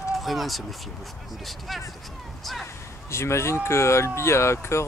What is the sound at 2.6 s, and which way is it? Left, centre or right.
Speech, left.